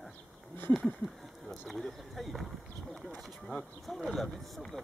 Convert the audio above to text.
لا.